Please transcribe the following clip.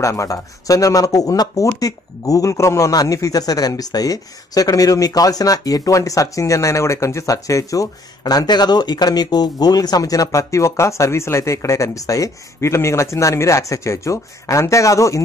అనమాట. సో ఇందులో మనకు ఉన్న పూర్తి గూగుల్ క్రోమ్ లో ఉన్న అన్ని ఫీచర్స్ అయితే కనిపిస్తాయి. సో ఇక్కడ మీరు మీకు కావాల్సిన ఎటువంటి సెర్చ్ ఇంజిన్ అయినా కూడా ఇక్కడ నుంచి సెర్చ్ చేయొచ్చు. అండ్ అంతేకాదు ఇక్కడ మీకు గూగుల్ కి సంబంధించిన ప్రతి ఒక్క సర్వీసులు అయితే ఇక్కడే కనిపిస్తాయి. వీటిలో మీకు నచ్చిన దాన్ని మీరు యాక్సెస్ చేయొచ్చు. అండ్ అంతేకాదు.